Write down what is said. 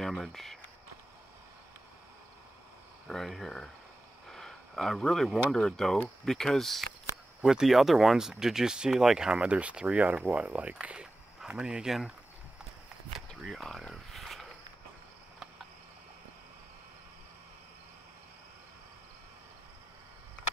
Damage right here. I really wondered though, because with the other ones, did you see like how many? There's 3 out of what? Like, how many again? 3 out of...